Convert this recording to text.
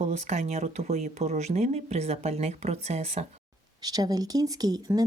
Полоскання ротової порожнини при запальних процесах. Щавель кінський не